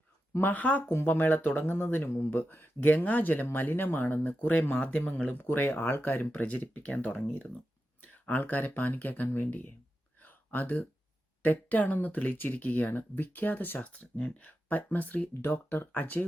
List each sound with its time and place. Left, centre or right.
0.5 s speech: left
0.9 s speech: left
1.1 s speech: left
10.2 s a sound: left
11.4 s speech: left
15.3 s speech: left